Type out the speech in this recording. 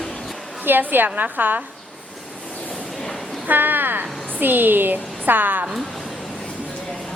เคลียร์เสียงนะคะ 5 4 3